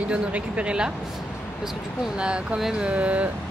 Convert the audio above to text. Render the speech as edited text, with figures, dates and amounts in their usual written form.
Il doit nous récupérer là parce que du coup on a quand même.